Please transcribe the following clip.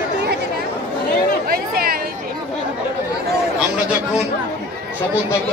আমরা যখন স্বপন।